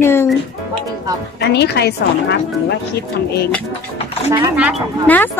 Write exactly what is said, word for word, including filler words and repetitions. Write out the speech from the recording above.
นึง อันนี้ใครสอนครับหรือว่าคิดทำเอง น้า